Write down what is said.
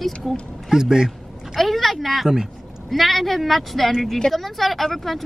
He's cool. He's bae. Oh, he's like Nat. For me. Nat and him match the energy. Someone said ever plan to